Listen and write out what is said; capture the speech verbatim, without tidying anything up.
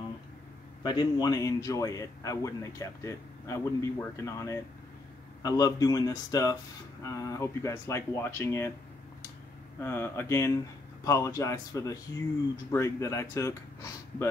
If I didn't want to enjoy it, I wouldn't have kept it. I wouldn't be working on it. I love doing this stuff. Uh, I hope you guys like watching it. Uh, again, apologize for the huge break that I took, but